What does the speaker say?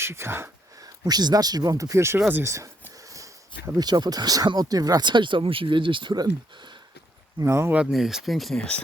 Sika. Musi znaczyć, bo on tu pierwszy raz jest. Aby chciał potem samotnie wracać, to musi wiedzieć, którędy. No, ładnie jest, pięknie jest.